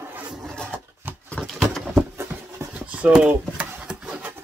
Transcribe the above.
So.